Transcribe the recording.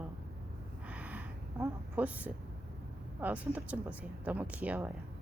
보스. 손톱 좀 보세요. 너무 귀여워요.